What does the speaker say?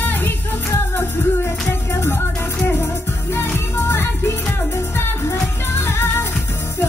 ないことも増えたかもだけど、何も諦めたくないから。